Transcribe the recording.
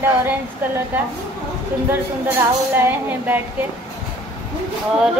Orange colour का सुंदर सुंदर आउल आए हैं बैठ के। और।